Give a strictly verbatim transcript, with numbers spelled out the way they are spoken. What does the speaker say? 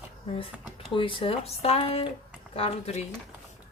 보이세요? 쌀 가루들이.